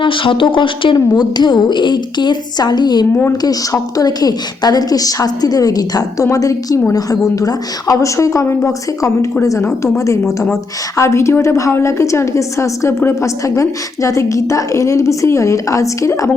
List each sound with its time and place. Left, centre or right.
0.0 s speech: left
0.9 s speech: left
3.4 s a woman's voice: left
13.4 s a woman's voice: left